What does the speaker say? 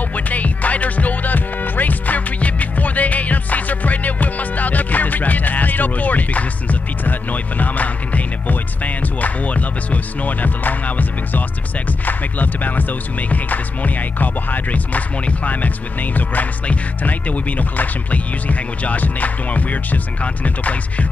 When they fighters know the grace period before they ate MCs are pregnant with my style. The period Dedicate this rap to is late aborted. asteroids, brief existence of Pizza Hut Noid phenomenon contained in voids. Fans who are bored, lovers who have snored after long hours of exhaustive sex. Make love to balance those who make hate. This morning I ate carbohydrates. Most morning climax with names on granite slate. Tonight there will be no collection plate. Usually hang with Josh and Nate during weird shifts in continental place.